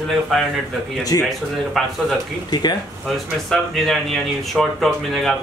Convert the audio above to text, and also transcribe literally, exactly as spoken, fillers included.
लेकर five hundred तक की, यानी ढाई सौ से लेकर पाँच सौ तक की। ठीक है। और इसमें सब डिजाइन यानी शॉर्ट टॉप मिलेगा।